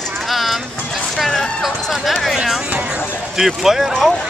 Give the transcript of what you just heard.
Just trying to focus on that right now. Do you play at all?